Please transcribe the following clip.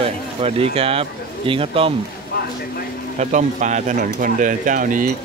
สวัสดีครับกินข้าวต้มปลาถนนคนเดินเจ้านี้